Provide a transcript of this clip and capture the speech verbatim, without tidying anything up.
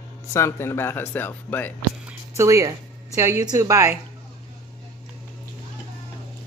Something about herself. But Talia, tell YouTube bye.